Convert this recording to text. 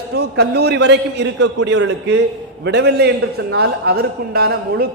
2 கல்லூரி வரைக்கும் இருக்கக்கூடியவர்களுக்கு விடவில்லை என்று சொன்னால் அதற்குண்டான முழு